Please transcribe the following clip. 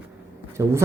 자,